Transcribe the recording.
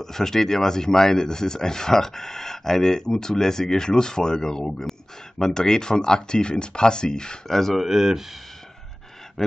Versteht ihr, was ich meine? Das ist einfach eine unzulässige Schlussfolgerung. Man dreht von aktiv ins Passiv. Also wenn